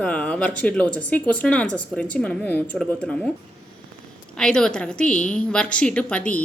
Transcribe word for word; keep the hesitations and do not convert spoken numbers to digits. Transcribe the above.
వర్క్షీట్లో వచ్చేసి question and answers గురించి మనము చూడబోతున్నాము. ఐదవ తరగతి వర్క్షీట్ పది.